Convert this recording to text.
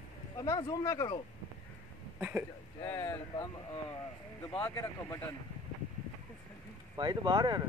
اور میں زوم نہ کرو۔ دبا کے رکھو بٹن۔ بھائی دبا رہے ہیں نا۔